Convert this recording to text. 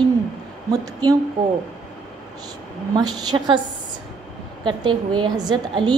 इन मुत्तकियों को मुशख़्ख़स करते हुए हज़रत अली।